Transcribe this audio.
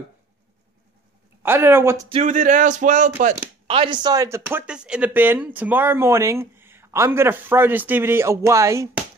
I don't know what to do with it as well, but I decided to put this in the bin tomorrow morning. I'm going to throw this DVD away.